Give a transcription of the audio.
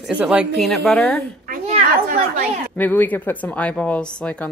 Is it like peanut butter? Yeah, like Maybe we could put some eyeballs like on